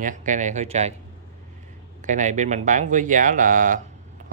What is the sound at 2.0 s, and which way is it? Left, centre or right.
Speech, right.